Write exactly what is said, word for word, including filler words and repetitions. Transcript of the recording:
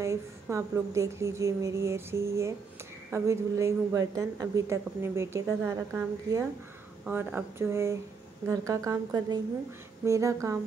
Life आप लोग देख लीजिए मेरी ऐसी ही है। अभी धुल रही हूँ बर्तन, अभी तक अपने बेटे का सारा काम किया और अब जो है घर का काम कर रही हूँ। मेरा काम।